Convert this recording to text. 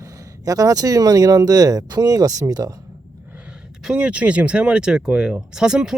약간 하체 비만이긴 한데 풍이 같습니다. 풍유충이 지금 3마리째일 거예요. 사슴풍.